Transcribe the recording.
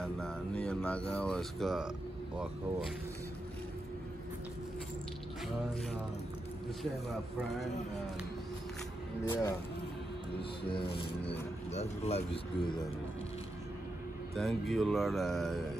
Nin iyo naagana waa iska waa ka wa. And this is my friend, and yeah, that life is good, and thank you, Lord.